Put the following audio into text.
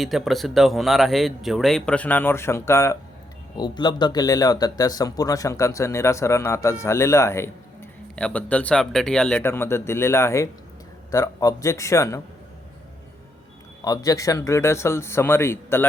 इथे प्रसिद्ध होणार आहे. जेवढ्याही प्रश्नांवर शंका उपलब्ध केलेल्या होत्या, त्या संपूर्ण शंकांचं निराकरण आता झालेलं आहे. याबद्दलचा अपडेट या लेटरमध्ये दिलेला आहे. तर objection redressal summary.